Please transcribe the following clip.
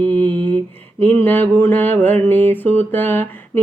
ನಿನ್ನ ಗುಣ ವರ್ಣಿಸುತ್ತ.